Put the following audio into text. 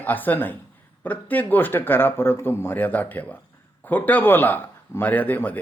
असं नाही. प्रत्येक गोष्ट करा, परंतु मर्यादा ठेवा. खोटं बोला, मर्यादेमध्ये.